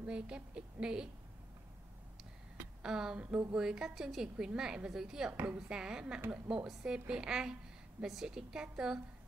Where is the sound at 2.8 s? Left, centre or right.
Centre.